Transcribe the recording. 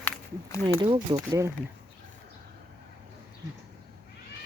หน่วยดกดกเด้อล่ะนะ